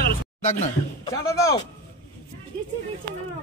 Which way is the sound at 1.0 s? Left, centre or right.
Centre.